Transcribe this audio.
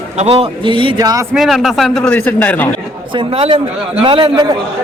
അപ്പോ ഈ ജാസ്മിൻ രണ്ടാം സ്ഥാനത്ത് പ്രതീക്ഷിച്ചിട്ടുണ്ടായിരുന്നോ? പക്ഷെ എന്നാലും എന്തൊക്കെ.